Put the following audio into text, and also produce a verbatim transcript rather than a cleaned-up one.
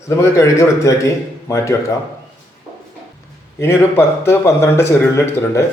ഇത് നമുക്ക് കഴുകി വൃത്തിയാക്കി മാറ്റി വെക്കാം. ഇനി ഒരു പത്ത് പന്ത്രണ്ട് ചെറിയുള്ളി എടുത്തിട്ടുണ്ട്.